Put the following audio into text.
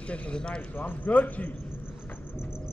Fish of the night, so I'm Gucci.